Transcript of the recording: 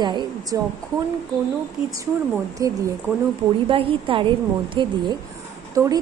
যায় যখন কোনো কিছুর মধ্যে দিয়ে, কোনো পরিবাহী তারের মধ্যে দিয়ে তড়িৎ।